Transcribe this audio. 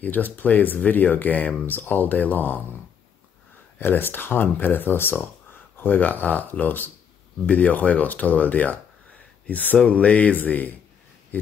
He just plays video games all day long. Él es tan perezoso. Juega a los videojuegos todo el día. He's so lazy. He